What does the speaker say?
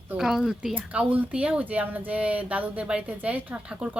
তো কাউলতিয়া, ওই যে আমরা যে দাদুদের বাড়িতে যাই ঠাকুর।